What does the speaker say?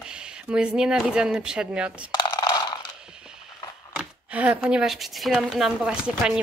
Mój znienawidzony przedmiot. Ponieważ przed chwilą nam właśnie pani